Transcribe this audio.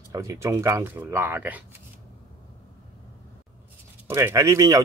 有條中間條罅嘅。OK，喺呢邊有。